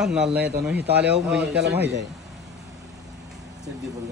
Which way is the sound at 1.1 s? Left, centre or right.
Centre.